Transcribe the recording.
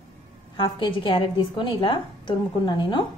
Half KG carrot తీసుకొని ఇలా తురుముకున్నా నేను.